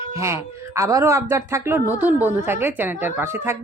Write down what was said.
হ্যাঁ, আবারও আবদার থাকলো, নতুন বন্ধু থাকলে চ্যানেলটার পাশে থাকবে।